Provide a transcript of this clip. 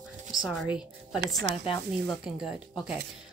I'm sorry, but it's not about me looking good. Okay.